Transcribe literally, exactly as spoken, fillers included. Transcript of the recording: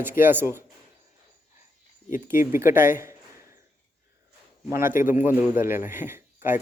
राजकीय असो, इतकी बिकट आहे, मनात एकदम गोंधळ उधळलेला आहे. काय.